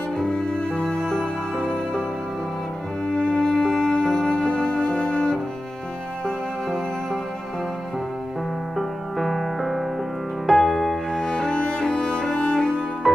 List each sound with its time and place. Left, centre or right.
0.2 s music: left
3.1 s music: left
6.2 s music: centre
8.7 s music: centre
11.1 s music: centre
13.0 s music: centre